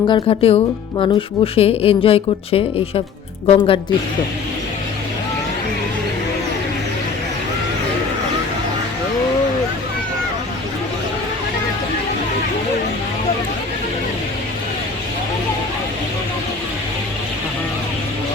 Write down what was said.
গঙ্গার ঘাটেও মানুষ বসে এনজয় করছে এইসব গঙ্গার দৃশ্য।